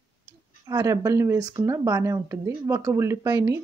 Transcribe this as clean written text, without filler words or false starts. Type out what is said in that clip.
ఆ రెబ్బల్ని వేసుకున్నా బాగానే ఉంటుంది. ఒక ఉల్లిపాయని